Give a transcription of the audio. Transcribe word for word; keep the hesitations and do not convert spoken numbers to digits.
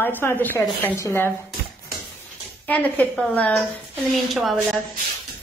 I just wanted to share the Frenchie love and the Pitbull love and the mean Chihuahua love.